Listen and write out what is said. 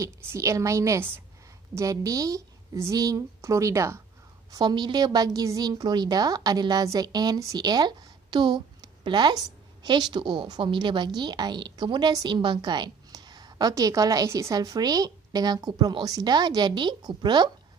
Cl minus. Jadi zinc klorida. Formula bagi zinc klorida adalah ZnCl2 plus H2O. Formula bagi air. Kemudian seimbangkan. Okey, kalau asid sulfurik dengan kuprum oksida jadi kuprum.